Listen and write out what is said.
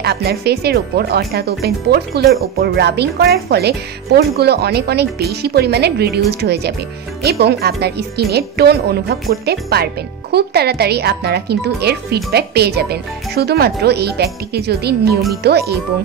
আপনার ফেসের ওপর অর্থাৎ ওপেন পোর্সগুলোর ওপর রাবিং করার ফলে পোর্সগুলো অনেক অনেক বেশি পরিমাণে রিডিউসড হয়ে যাবে এবং আপনার স্কিনে টোন অনুভব করতে পারবেন। খুব তাড়াতাড়ি আপনারা কিন্তু এর ফিডব্যাক পেয়ে যাবেন। শুধুমাত্র এই প্যাকটিকে যদি নিয়মিত এবং